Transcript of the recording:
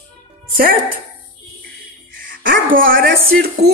Certo? Agora, circula.